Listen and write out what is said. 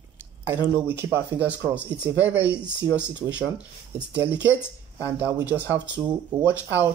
I don't know. We keep our fingers crossed. It's a very, very serious situation. It's delicate, and we just have to watch out.